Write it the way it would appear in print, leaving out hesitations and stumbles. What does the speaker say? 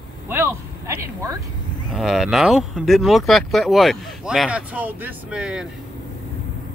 Well, that didn't work. No, it didn't look like that way. Like I told this man.